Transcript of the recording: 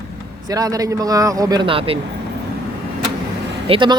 Sira na rin yung mga cover natin. Ito mga